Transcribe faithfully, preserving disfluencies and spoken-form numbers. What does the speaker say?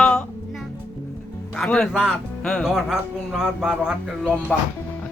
না। কাঠের জাত হ্যাঁ। দশ হাত, পনেরো হাত, বারো হাত করে লম্বা।